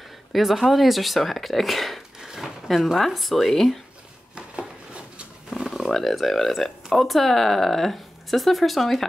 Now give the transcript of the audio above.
because the holidays are so hectic. And lastly, what is it? What is it? Ulta. Is this the first one we've had?